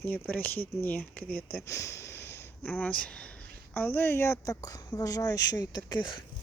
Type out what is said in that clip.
Перехідні квіти. Ось. Але я так вважаю, що і таких.